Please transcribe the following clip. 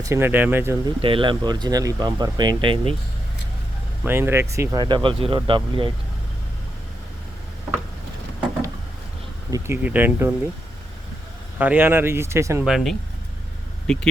చిన్న డ్యామేజ్ ఉంది. Tile lamp original. ఈ బంపర్ పెయింట్ అయింది. Mahindra XUV 500 W8. డిక్కీకి dent ఉంది. హర్యానా రిజిస్ట్రేషన్ బండి. డిక్కీ.